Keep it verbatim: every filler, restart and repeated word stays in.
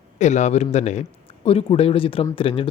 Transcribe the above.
എല്ലാവരും തന്നെ ഒരു കുടയുടെ ചിത്രം തിരഞ്ഞെടുത്തു.